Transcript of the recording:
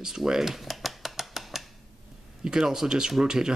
Way. You could also just rotate your